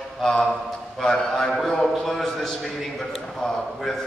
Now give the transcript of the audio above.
But I will close this meeting with.